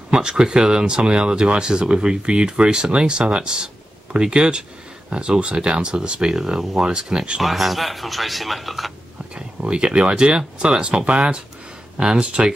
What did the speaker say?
Much quicker than some of the other devices that we've reviewed recently, so that's pretty good. That's also down to the speed of the wireless connection I have. From TracyMac.com. Okay, well, you get the idea. So that's not bad. And let's take